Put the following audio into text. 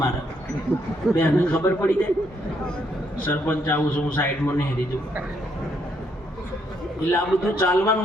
મારે બેને ખબર પડી જાય, સરપંચ આવું છું, હું સાઈડમાં નેહરી જઉં. એટલે આ બધું ચાલવાનું.